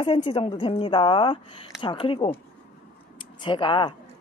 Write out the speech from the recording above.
4cm 정도 됩니다. 자, 그리고 제가